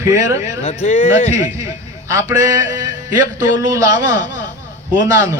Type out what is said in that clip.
ફેર નથી. નથી. આપણે એક તોલું લાવ હોનાનું.